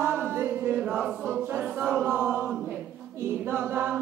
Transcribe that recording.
Rosół przesolony i dodany.